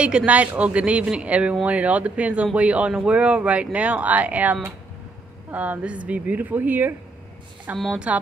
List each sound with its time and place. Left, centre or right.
0.0 s a woman's voice: centre
7.9 s speech: centre